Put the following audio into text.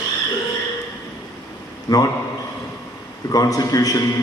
Not the Constitution.